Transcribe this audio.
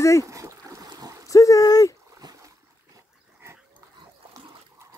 Susie! Susie!